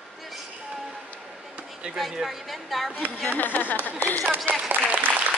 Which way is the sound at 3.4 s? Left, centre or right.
Left.